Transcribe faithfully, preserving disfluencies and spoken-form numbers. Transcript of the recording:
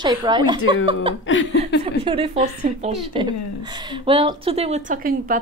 Shape, right? We do. It's a beautiful, simple shape. Yes. Well, today we're talking about